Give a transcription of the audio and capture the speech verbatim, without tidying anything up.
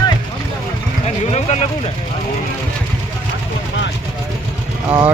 આ.